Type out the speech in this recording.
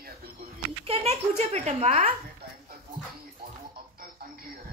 ఇక్కడనే కూర్చోపెట్టమ్మా.